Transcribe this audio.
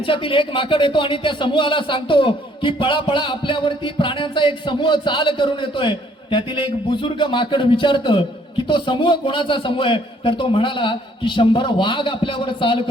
त्यांच्यातील एक माकड येतो आणि त्या समूहाला सांगतो की पळा पळा, आपल्यावरती प्राण्यांचा एक समूह चाल करून येतोय. त्यातील एक बुजुर्ग माकड विचारतं की तो समूह कोणाचा समूह आहे? तर तो म्हणाला की 100 वाघ आपल्यावर चाल.